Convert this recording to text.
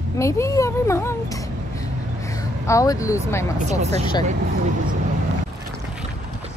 Maybe every month. I would lose my muscle for sure.